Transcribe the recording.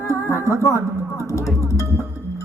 หัดมาก่อน